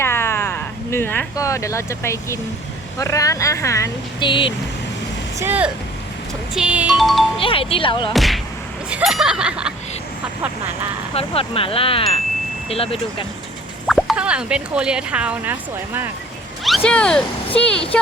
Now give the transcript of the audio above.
าเหนือก็เดี๋ยวเราจะไปกินร้านอาหารจีน ชื่อ ฉงชิง นี่ไหตี้เหลาเหรอ Hot Pot หมาล่า Hot Pot หมาล่า เดี๋ยวเราไปดูกัน ข้างหลังเป็นโคเรียทาวน์นะ สวยมาก ชื่อชี่